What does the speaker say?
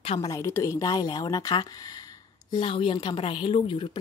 ทำอะไรด้วยตัวเองได้แล้วนะคะ เรายังทำอะไรให้ลูกอยู่หรือเป